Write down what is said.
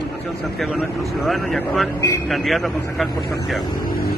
Fundación Santiago Nuestro Ciudadano y actual candidato a concejal por Santiago.